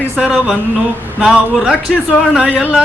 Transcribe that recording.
ಪರಿಸರವನ್ನು ನಾವು ರಕ್ಷಿಸೋಣ ಎಲ್ಲ.